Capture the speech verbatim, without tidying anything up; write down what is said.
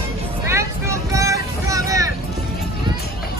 Mansfield Guards, come in!